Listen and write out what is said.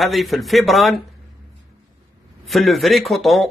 هذه في الفيبران، في le vrai coton.